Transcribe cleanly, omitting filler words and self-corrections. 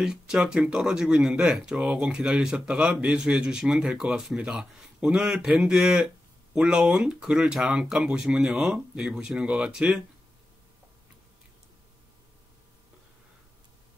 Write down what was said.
살짝 지금 떨어지고 있는데 조금 기다리셨다가 매수해 주시면 될 것 같습니다. 오늘 밴드에 올라온 글을 잠깐 보시면요. 여기 보시는 것 같이.